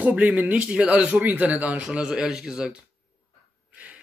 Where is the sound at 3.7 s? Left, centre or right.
Right.